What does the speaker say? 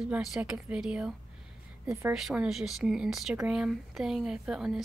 This is my second video. The first one is just an Instagram thing I put on.